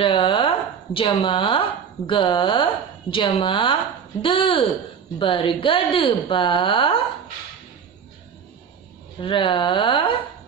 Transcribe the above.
र जमा ग जमा द, बरगद। ब र।